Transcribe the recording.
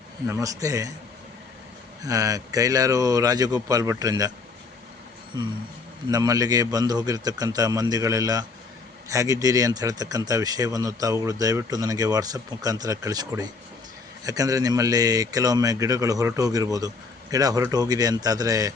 ನಮಸ್ತೆ, ಕೈಲಾರು ರಾಜಗೋಪಾಲ್ ಭಟ್ರಿಂದ. ನಮ್ಮಲ್ಲಿಗೆ ಬಂದು ಹೋಗಿರ್ತಕ್ಕಂಥ ಮಂದಿಗಳೆಲ್ಲ ಹೇಗಿದ್ದೀರಿ ಅಂತ ಹೇಳ್ತಕ್ಕಂಥ ವಿಷಯವನ್ನು ತಾವುಗಳು ದಯವಿಟ್ಟು ನನಗೆ ವಾಟ್ಸಪ್ ಮುಖಾಂತರ ಕಳಿಸ್ಕೊಡಿ. ಯಾಕಂದರೆ ನಿಮ್ಮಲ್ಲಿ ಕೆಲವೊಮ್ಮೆ ಗಿಡಗಳು ಹೊರಟು ಹೋಗಿರ್ಬೋದು. ಗಿಡ ಹೊರಟು ಹೋಗಿದೆ ಅಂತಾದರೆ.